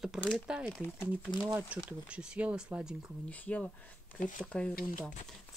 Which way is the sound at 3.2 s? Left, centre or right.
Centre.